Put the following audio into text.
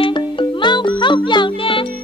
မောင်ဖောက်ပြောင်တဲ့။